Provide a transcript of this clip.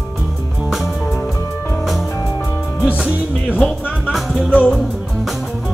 You see me holding on my pillow.